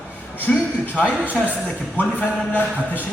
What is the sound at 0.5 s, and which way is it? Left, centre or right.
Speech, centre.